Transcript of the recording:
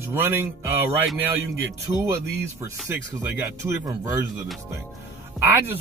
Running right now, you can get two of these for $6 because they got two different versions of this thing. I just